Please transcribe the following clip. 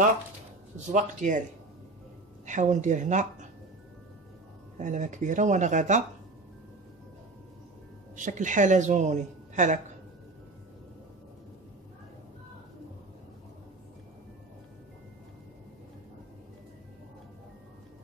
الزواق ديالي. نحاول ندير هنا علامة كبيرة وأنا غادا شكل حلزوني بحال هكا.